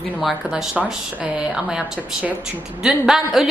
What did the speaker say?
Üzgünüm arkadaşlar. Ama yapacak bir şey yok. Çünkü dün ben ölü.